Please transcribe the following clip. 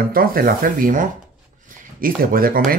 Entonces la servimos y se puede comer.